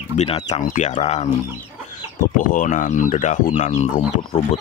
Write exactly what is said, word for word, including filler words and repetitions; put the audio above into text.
binatang piaraan, pepohonan, dedaunan, rumput-rumput.